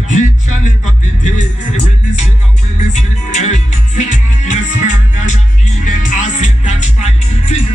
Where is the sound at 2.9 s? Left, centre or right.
Left.